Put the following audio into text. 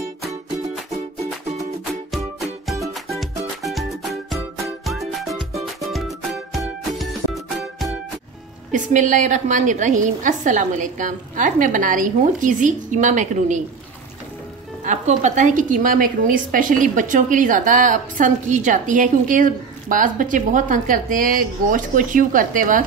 बिस्मिल्लाहिर्रहमानिर्रहीम। अस्सलाम वालेकुम। आज मैं बना रही हूँ चीज़ी कीमा मैकरूनी। आपको पता है कि कीमा मैकरूनी स्पेशली बच्चों के लिए ज़्यादा पसंद की जाती है, क्योंकि बाज़ बच्चे बहुत तंग करते हैं गोश्त को च्यू करते वक्त।